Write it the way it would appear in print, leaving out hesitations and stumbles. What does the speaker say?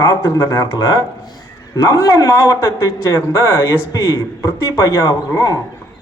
காத்திருந்த நேரத்தில் நம்ம மாவட்டத்தைச் சேர்ந்த எஸ்பி பிரதீப் ஐயா அவர்களும்